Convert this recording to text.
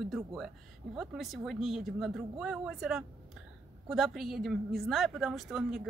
Другое. И вот мы сегодня едем на другое озеро. Куда приедем, не знаю, потому что он мне